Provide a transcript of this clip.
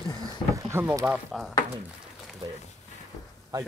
I'm not that fat. I mean, debatable.